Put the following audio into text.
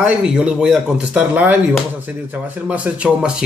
Y yo les voy a contestar live y vamos a hacer, se va a hacer más el show más chido.